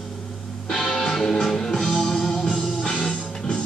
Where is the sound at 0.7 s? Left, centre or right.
Centre.